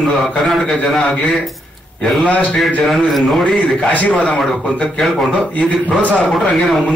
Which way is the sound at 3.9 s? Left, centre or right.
Left.